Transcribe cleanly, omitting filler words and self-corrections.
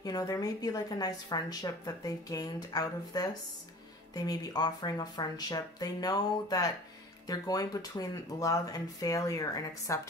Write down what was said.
You know, there may be like a nice friendship that they've gained out of this. They may be offering a friendship. They know that they're going between love and failure and acceptance.